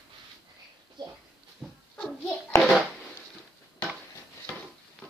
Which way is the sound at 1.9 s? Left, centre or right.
Centre.